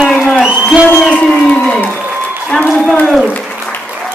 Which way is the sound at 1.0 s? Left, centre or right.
Left.